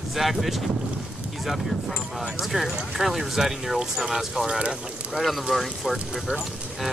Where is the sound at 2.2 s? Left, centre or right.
Centre.